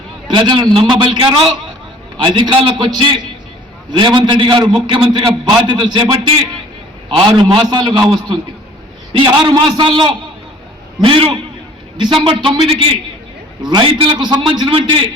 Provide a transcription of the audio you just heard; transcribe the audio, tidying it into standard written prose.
ప్రజలు నమ్మబలికారో అధికారులకు వచ్చి రేవంత్ రెడ్డి గారు ముఖ్యమంత్రిగా బాధ్యతలు చేపట్టి 6 మాసాలుగా వస్తుంది. ఈ 6 మాసాల్లో మీరు డిసెంబర్ 9కి రైతులకు సంబంధించినటువంటి